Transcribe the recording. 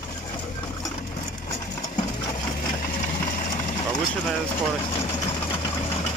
Повышенная скорость.